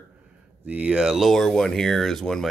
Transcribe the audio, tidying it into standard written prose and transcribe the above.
The lower one here is one my